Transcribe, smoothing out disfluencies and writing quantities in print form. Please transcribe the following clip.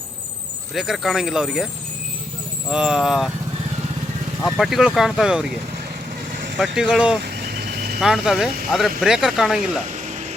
Breaker ಕಾಣಂಗಿಲ್ಲ ಅವರಿಗೆ. ಆ ಪಟ್ಟಿಗಳು ಕಾಣ್ತವೆ ಅವರಿಗೆ, ಪಟ್ಟಿಗಳು ಕಾಣ್ತವೆ, ಆದರೆ ಬ್ರೇಕರ್ ಕಾಣಂಗಿಲ್ಲ.